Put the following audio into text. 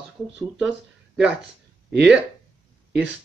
Consultas grátis. E